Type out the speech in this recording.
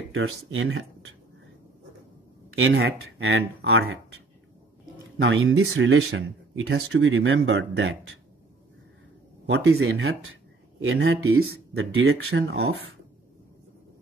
Vectors n hat and r hat. Now in this relation, it has to be remembered that what is n hat? N hat is the direction of